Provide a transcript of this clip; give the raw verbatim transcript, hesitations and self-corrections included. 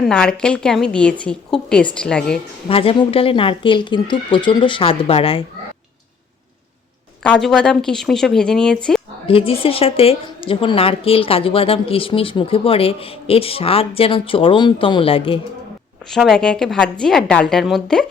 নারকেলকে আমি দিয়েছি, খুব টেস্ট লাগে। ভাজা মুগ ডালে নারকেল কিন্তু প্রচণ্ড স্বাদ বাড়ায়। কাজু বাদাম কিশমিশও ভেজে নিয়েছি। ভেজিসের সাথে যখন নারকেল, কাজু বাদাম, কিশমিশ মুখে পড়ে, এর স্বাদ যেন চরমতম লাগে। সব একে একে ভাজছি আর ডালটার মধ্যে।